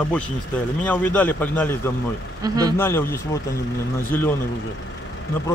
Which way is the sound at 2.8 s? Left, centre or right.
Centre.